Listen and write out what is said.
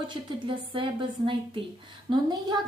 Хочете для себе знайти. Ну не як.